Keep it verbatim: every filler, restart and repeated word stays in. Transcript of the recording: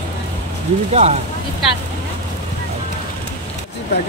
जीविका है। जीविका।